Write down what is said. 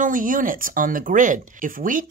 Units on the grid. If we